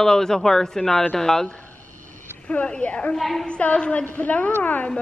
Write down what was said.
Willow is a horse and not a dog. Well, yeah. Stella's like, but I'm.